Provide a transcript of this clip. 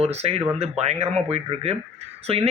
ஒரு சைடு வந்து பயங்கரமாக போயிட்டுருக்கு. ஸோ இன்னைக்கு.